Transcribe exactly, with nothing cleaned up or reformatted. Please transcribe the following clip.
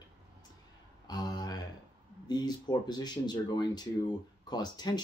Uh, these poor positions are going to cause tension.